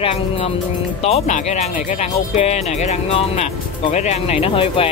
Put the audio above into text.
Răng tốt nè, cái răng này cái răng ok nè, cái răng ngon nè. Còn cái răng này nó hơi vàng.